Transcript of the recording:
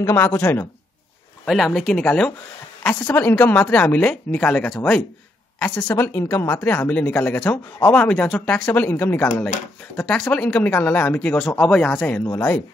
Income आएको छैन। अहिले हामीले के निकाल्यौँ? एसेसेबल इन्कम मात्रै हामीले निकालेका छौँ है। एसेसेबल इन्कम मात्रै हामीले निकालेका छौँ। अब हामी जान्छौँ ट्याक्सेबल इन्कम निकाल्नलाई। त ट्याक्सेबल इन्कम निकाल्नलाई हामी के गर्छौँ? अब यहाँ चाहिँ हेर्नु होला है।